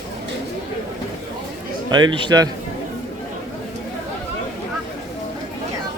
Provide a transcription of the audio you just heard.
Hayırlı işler.